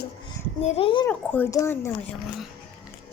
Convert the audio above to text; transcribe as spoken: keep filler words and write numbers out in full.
Nerelere koydu anne acaba?